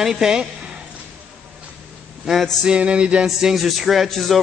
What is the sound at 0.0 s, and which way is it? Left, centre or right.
Speech, centre.